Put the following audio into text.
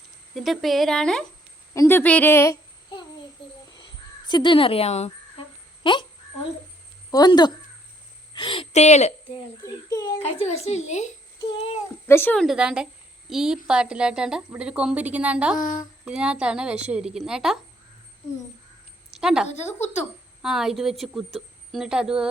ഇതിന്റെ പേരാണ്, എന്ത് പേര് സിദ്ധുവിനറിയാമോ? ഏ, ഓന്തോ? തേള്. വിഷമുണ്ട്. താണ്ടെ ഈ പാട്ടിലാട്ടാണ്ട ഇവിടെ ഒരു കൊമ്പിരിക്കുന്നുണ്ടോ? ഇതിനകത്താണ് വിഷം ഇരിക്കുന്നത് കേട്ടോ. കണ്ടോ? കുത്തും. ആ, ഇത് വെച്ച് കുത്തും. എന്നിട്ട് അത്.